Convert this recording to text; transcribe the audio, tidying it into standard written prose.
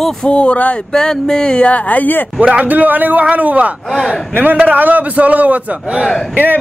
Furay been miya? Haye. War Cabdullow, aniga waxaan hubaa niman dhar cadoo bisoolada wata inay.